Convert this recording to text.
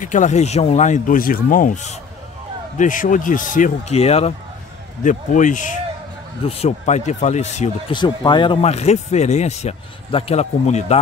Aquela região lá em Dois Irmãos deixou de ser o que era depois do seu pai ter falecido, porque seu pai era uma referência daquela comunidade.